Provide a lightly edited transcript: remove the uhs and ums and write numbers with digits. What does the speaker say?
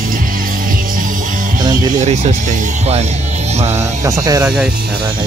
Kanang dili racers kay kuan makasakay ra guys. Tara.